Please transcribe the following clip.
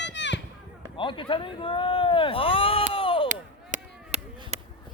어깨 차는 good. 오!